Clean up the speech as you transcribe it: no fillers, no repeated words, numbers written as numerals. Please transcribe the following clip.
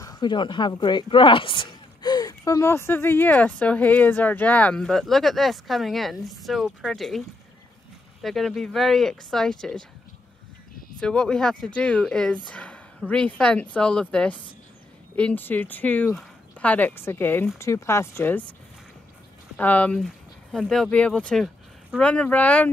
We don't have great grass for most of the year, so hay is our jam. But look at this coming in, so pretty. They're going to be very excited. So what we have to do is refence all of this into two paddocks again, two pastures, and they'll be able to run around.